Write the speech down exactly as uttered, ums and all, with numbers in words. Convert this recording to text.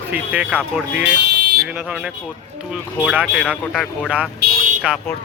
ফিতে কাপড় দিয়ে বিভিন্ন ধরনের পুতুল, ঘোড়া, টেরাকোটার ঘোড়া, কাপড়।